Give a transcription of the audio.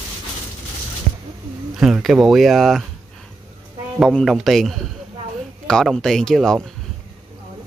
Cái bụi bông đồng tiền, cỏ đồng tiền chứ lộn.